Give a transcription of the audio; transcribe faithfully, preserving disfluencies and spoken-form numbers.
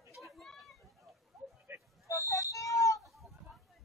Go Penfield!